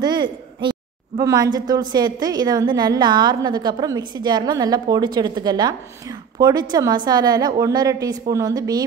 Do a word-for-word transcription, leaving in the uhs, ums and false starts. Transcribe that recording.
இப்போ மஞ்சத்தூள் சேர்த்து இதை வந்து நல்லா ஆறுனதுக்கப்புறம் மிக்சி ஜாரில் நல்லா பொடிச்சு எடுத்துக்கலாம். பொடிச்ச மசாலாவில் ஒன்றரை டீஸ்பூன் வந்து பீஃப்.